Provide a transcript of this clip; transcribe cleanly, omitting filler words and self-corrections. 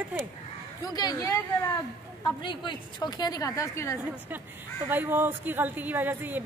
थे क्योंकि ये जरा अपनी कोई शोखियाँ दिखाता है उसकी वजह से। तो भाई वो उसकी गलती की वजह से ये।